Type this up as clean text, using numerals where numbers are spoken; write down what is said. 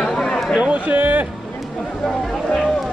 영호 씨.